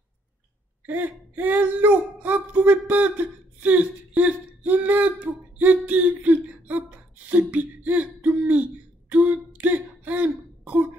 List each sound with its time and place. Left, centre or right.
0.8 s speech: right
9.1 s throat clearing: right